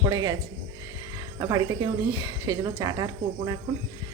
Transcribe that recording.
পড়ে গেছে। আর বাড়িতে কেউ নেই, সেই জন্য চাটা আর করবো না এখন।